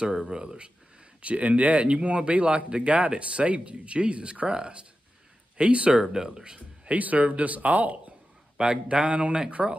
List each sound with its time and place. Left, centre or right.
0.1 s speech: centre
1.2 s speech: right
6.1 s speech: centre
6.9 s speech: right
8.5 s speech: right